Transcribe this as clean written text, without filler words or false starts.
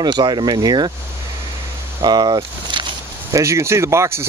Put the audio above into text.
Bonus item in here. As you can see, the box is